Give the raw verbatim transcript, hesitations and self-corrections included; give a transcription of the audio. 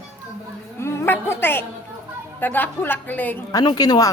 Maputi. Taga Kulakling. Anong kinuha?